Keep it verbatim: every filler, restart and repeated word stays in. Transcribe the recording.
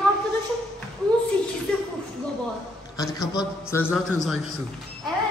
Arkadaşım on sekizde koştu baba. Hadi kapat. Sen zaten zayıfsın. Evet.